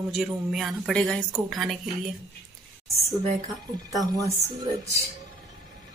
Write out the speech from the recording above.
मुझे रूम में आना पड़ेगा इसको उठाने के लिए। सुबह का उगता हुआ सूरज।